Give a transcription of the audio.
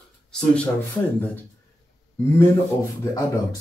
So you shall find that many of the adults.